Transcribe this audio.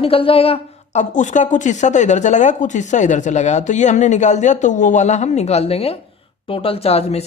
निकल जाएगा। अब उसका कुछ हिस्सा तो इधर चला गया, कुछ हिस्सा इधर चला गया, तो ये हमने निकाल दिया, तो वो वाला हम निकाल देंगे टोटल चार्ज में।